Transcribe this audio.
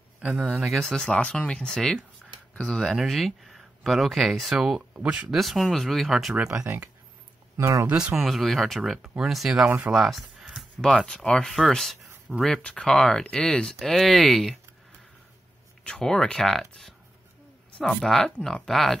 And then I guess this last one we can save because of the energy. But okay, so this one was really hard to rip, I think. No, this one was really hard to rip. We're going to save that one for last. But our first ripped card is a Torracat. It's not bad, not bad.